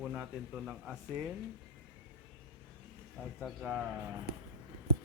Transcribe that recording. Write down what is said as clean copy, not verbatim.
Po natin to ng asin at saka.